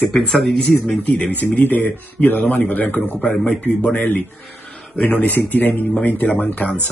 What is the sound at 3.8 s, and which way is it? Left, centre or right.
Speech, left.